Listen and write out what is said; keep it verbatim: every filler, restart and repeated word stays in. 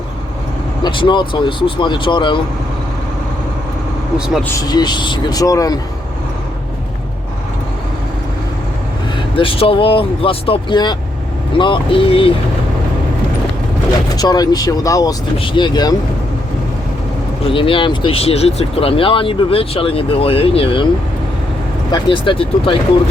Znaczy nocą, jest ósma wieczorem. ósma trzydzieści wieczorem. Deszczowo, dwa stopnie. No i jak wczoraj mi się udało z tym śniegiem, że nie miałem tej śnieżycy, która miała niby być, ale nie było jej, nie wiem. Tak niestety tutaj, kurde,